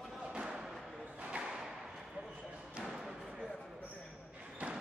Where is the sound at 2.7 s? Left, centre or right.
Centre.